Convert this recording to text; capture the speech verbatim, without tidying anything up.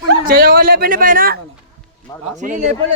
చేయలేపిండి పైన.